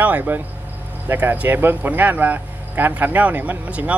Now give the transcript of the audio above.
เงาให้เบิ่ง แล้วก็สิให้เบิ่งผลงานว่าการขัดเงาเนี่ยมันสิเงา